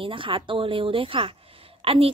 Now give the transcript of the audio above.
นะคะ โตเร็วด้วยค่ะ อันนี้